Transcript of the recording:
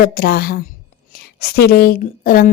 जत्राः।